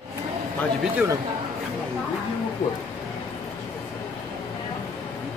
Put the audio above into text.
Mas dividiu, né? Dividiu, pô.